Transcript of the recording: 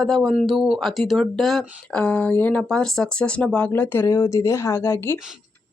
ಒಂದು ಅತಿ ದೊಡ್ಡ ಏನಪ್ಪ ಅಂದ್ರೆ ಸಕ್ಸಸ್ನ ಬಾಗಿಲು ತೆರೆಯೋದಿದೆ. ಹಾಗಾಗಿ.